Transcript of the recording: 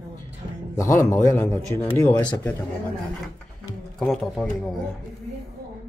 嗱，可能某一兩嚿磚啦，呢個位11就冇問題。咁我度多幾個位啦。